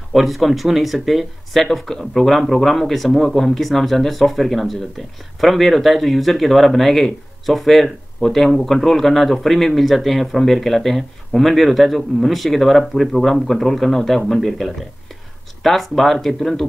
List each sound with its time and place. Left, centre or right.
0.1 s speech: centre